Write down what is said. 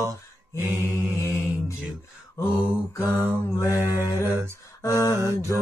Angel. Oh, come, let us adore.